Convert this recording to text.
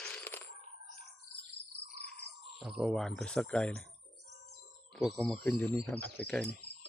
เราก็หว่านไปสักไกลเลย พวกก็มาขึ้นอยู่นี่ครับใกล้ๆนี่